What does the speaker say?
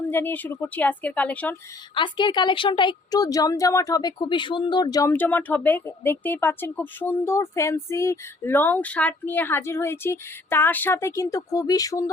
জানিয়ে শুরু করছি আজকের কালেকশন। আজকের কালেকশনটা একটু জমজমাট হবে, খুবই সুন্দর জমজমাট হবে। দেখতেই পাচ্ছেন খুব সুন্দর fancy long shirt নিয়ে হাজির হয়েছি। তার সাথে কিন্তু খুবই সুন্দর।